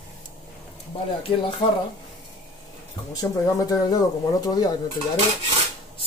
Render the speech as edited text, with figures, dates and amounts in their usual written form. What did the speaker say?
Vale, aquí en la jarra, como siempre voy a meter el dedo como el otro día, que me pillaré.